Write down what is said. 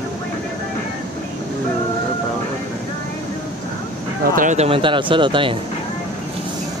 Otra vez te aumentar al suelo, está bien.